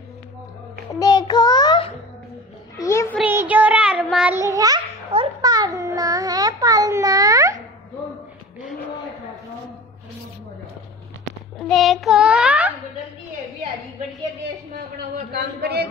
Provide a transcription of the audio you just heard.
देखो, ये फ्रिज और अलमारी है और पालना है, पालना। देखो। बिहारी बढ़ गए देश में, अपना वो काम करे।